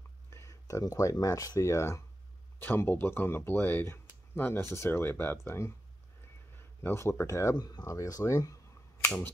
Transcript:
Doesn't quite match the tumbled look on the blade. Not necessarily a bad thing. No flipper tab, obviously. Thumbs.